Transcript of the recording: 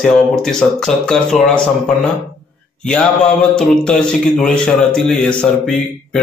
सेवापूर्ती सत्कार सोहळा संपन्न. याबाबत वृत्त असे की धुळे शहरातील SRP.